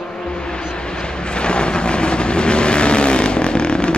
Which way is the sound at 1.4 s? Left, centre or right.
Left.